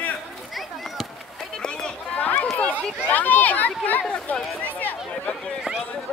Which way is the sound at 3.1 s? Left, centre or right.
Left.